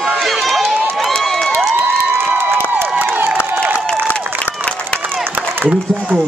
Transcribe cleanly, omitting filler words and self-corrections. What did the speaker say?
The tackle.